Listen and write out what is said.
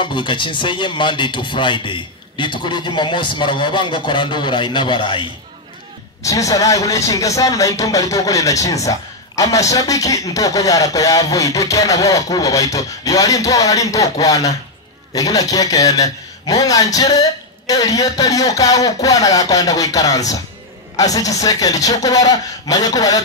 Goika chinsa inye Monday to Friday. Rituko ria Jumamosi marogoba ngokora nde oborai na abarai. Chinsa naye buna echinke sana na intwe mbari tokorenda chinsa. Amashabiki ntokonyara koya avoid ekiagera nabwo abakubwa baito. Rirorio intwe abarari ntokwana. Eki nakio ekeene. Mong'anchere erieta rioka agokwana gakoenda goikaransa ase chisekendi chi'okobara, manye kobareta.